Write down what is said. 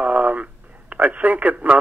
I think at Mount